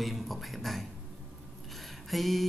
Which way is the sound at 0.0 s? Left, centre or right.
Centre.